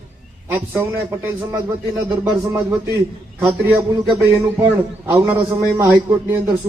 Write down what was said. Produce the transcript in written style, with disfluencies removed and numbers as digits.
આપ સૌને પટેલ સમાજ વતીના, દરબાર સમાજ વતી ખાતરી આપું છું કે ભાઈ, એનું પણ આવનારા સમયમાં હાઈકોર્ટની અંદર.